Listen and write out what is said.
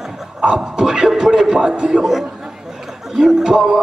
அப்ப எப்படி பாத்தியோ இப்போ.